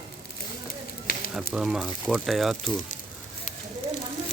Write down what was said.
அற்புதமாக கோட்டை ஆத்தூர்.